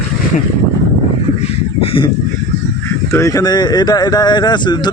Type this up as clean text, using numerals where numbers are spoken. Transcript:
তো এখানে এটা এটা এটা।